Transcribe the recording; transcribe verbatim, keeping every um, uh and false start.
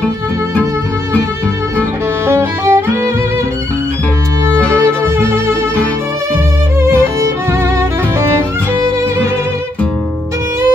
(no speech)